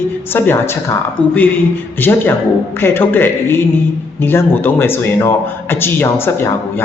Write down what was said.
ဆပ်ပြာချက်ကအပူပေးပြီးအရက်ပြန်ကိုဖယ်ထုတ်တဲ့အအေးနည်းလမ်းကိုသုံးမယ်ဆိုရင်တော့အကြည်ရောင်ဆပ်ပြာကိုရ။